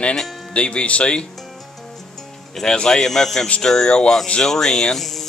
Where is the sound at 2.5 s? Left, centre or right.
Centre.